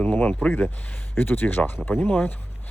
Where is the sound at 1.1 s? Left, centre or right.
Left.